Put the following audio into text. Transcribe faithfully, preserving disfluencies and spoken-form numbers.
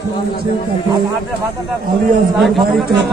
তারপর আলী আসগর ভাই।